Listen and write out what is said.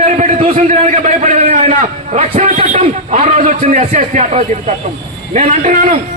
పెట్టి దూషించడానికి భయపడేది ఆయన రక్షణ చట్టం ఆ రోజు వచ్చింది, SC/ST atrocity చట్టం. నేను అంటున్నాను.